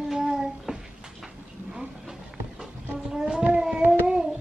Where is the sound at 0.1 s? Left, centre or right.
Centre.